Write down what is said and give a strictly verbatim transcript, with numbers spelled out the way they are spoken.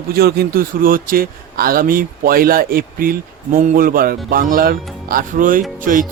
পুজোর কিন্তু শুরু হচ্ছে আগামী পয়লা এপ্রিল মঙ্গলবার, বাংলার আঠেরোই চৈত্র।